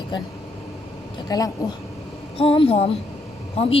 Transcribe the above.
ก่อน จะกำลัง โอ้ หอมหอมหอมอี